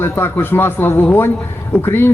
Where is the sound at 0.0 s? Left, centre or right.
Left.